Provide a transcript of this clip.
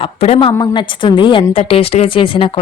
అప్పుడే మా అమ్మకి నచ్చుతుంది ఎంత టేస్ట్గా చేసినా.